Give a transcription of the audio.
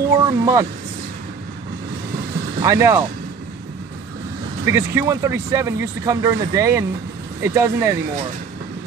4 months. I know. Because Q137 used to come during the day and it doesn't anymore.